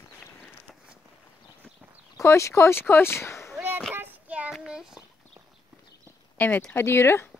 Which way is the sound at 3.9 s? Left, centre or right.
Centre.